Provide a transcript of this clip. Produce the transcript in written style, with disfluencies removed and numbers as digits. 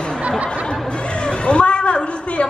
お前はうるせえよ。